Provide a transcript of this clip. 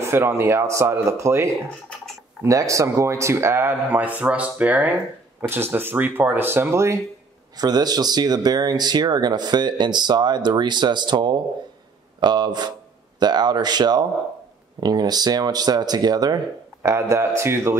Fit on the outside of the plate. Next, I'm going to add my thrust bearing, which is the three-part assembly. For this, you'll see the bearings here are going to fit inside the recessed hole of the outer shell. And you're going to sandwich that together. Add that to the